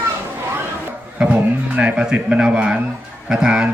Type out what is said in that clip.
กับผมนายประสิทธิ์มนาหวานประธาน